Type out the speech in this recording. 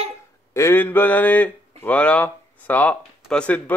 Et une bonne année. Voilà, ça, passez de bonnes.